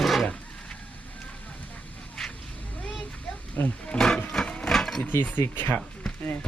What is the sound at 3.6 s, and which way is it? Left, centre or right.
Speech, left.